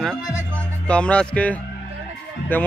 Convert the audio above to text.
তো আমরা আজকে তেমন।